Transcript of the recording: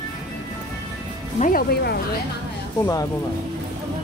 没有背包。不买不买。